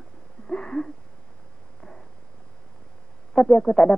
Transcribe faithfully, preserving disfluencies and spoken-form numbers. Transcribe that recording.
Tapi aku tak dapat.